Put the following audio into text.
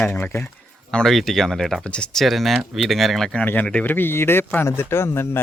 കാര്യങ്ങളൊക്കെ നമ്മുടെ വീട്ടിലേക്ക് വന്നിട്ട് കേട്ടോ. അപ്പോൾ ജസ്റ്റ് തന്നെ വീടും കാര്യങ്ങളൊക്കെ കാണിക്കാൻ വേണ്ടിയിട്ട് ഇവർ വീട് പണിതിട്ട് വന്നിട്ടുണ്ടായിരുന്നു.